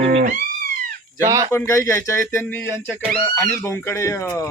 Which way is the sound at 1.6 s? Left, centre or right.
Left.